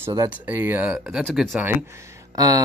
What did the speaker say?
So that's a good sign.